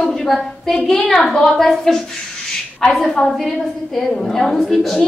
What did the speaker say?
Jogo de basquete. Peguei na bola, parece que fez. Aí você fala, virei basqueteiro. é um Não, mas é mosquitinho.